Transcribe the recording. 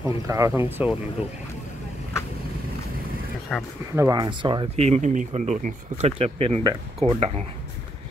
รองเท้าทั้งโซนดู นะครับ ระหว่างซอยที่ไม่มีคนเดินก็จะเป็นแบบโกดัง